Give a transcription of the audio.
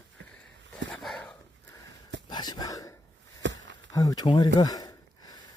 되나봐요. 마지막. 아유, 종아리가.